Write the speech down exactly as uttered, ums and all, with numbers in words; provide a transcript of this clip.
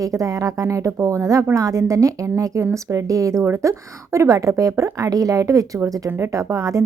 Cake തയ്യാറാക്കാനായിട്ട് പോകുന്നത്. അപ്പോൾ ആദ്യം തന്നെ എണ്ണയൊക്കെ ഒന്ന് സ്പ്രെഡ് ചെയ്ത് കൊടുത്ത് ഒരു ബട്ടർ പേപ്പർ അടിയിലായിട്ട് വെച്ച് കൊടുത്തിട്ടുണ്ട് കേട്ടോ. അപ്പോൾ ആദ്യം.